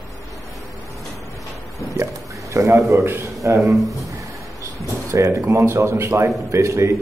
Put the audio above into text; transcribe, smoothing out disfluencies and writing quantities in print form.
Yeah, so now it works. So yeah, the command is also on the slide, but basically